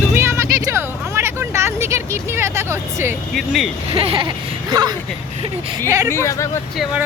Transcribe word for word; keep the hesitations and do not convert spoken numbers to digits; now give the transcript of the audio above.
তুমি আমাকে চো, আমার এখন ডান দিকের কিডনি ব্যথা করছে। কিডনি কিডনি ব্যথা করছে এবারে।